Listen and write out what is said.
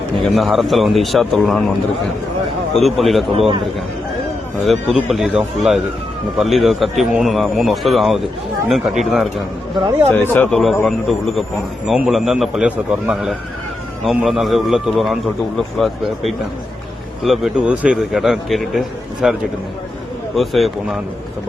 இன்றைக்கி வந்து ஹரத்தில் வந்து இஷா தொழுனான்னு வந்திருக்கேன். புதுப்பள்ளியில் தொழுவ வந்திருக்கேன். அது புதுப்பள்ளி தான் ஃபுல்லாக இது. இந்த பள்ளி இதை கட்டி 3 வருஷம் ஆகுது, இன்னும் கட்டிட்டு தான் இருக்காங்க. சரி, இஷா தொழுவ போலான்ட்டு உள்ளுக்க போனேன். நோம்புலேருந்து அந்த பள்ளிவாசல் திறந்தாங்களே, நோம்புலேருந்து அங்கே உள்ளே தொழுவான்னு சொல்லிட்டு உள்ளே ஃபுல்லாக போயிட்டேன். உள்ளே போயிட்டு உதவி செய்கிறதுக்கு இடம் கேட்டுட்டு விசாரிச்சுட்டு இருந்தேன். உதவி செய்ய போனான்னு.